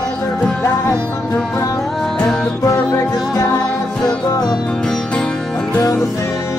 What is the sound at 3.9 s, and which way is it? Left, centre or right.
Music, centre.